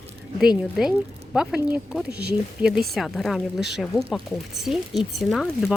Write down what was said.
День у день вафельні коржі 50 грамів лише в упаковці і ціна.